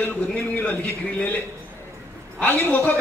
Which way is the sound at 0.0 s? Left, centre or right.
Left.